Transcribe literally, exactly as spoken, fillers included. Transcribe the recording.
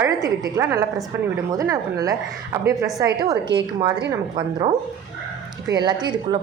அழுத்தி விட்டுக்கலாம். நல்லா ப்ரெஸ் பண்ணி விடும்போது நமக்கு நல்லா அப்படியே ப்ரெஸ் ஆகிட்டு ஒரு கேக் மாதிரி நமக்கு வந்துடும். இப்போ எல்லாத்தையும் இதுக்குள்ளே.